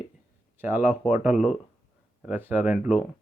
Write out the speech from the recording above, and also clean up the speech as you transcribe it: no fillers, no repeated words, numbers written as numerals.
చాలా హోటళ్ళు, రెస్టారెంట్లు.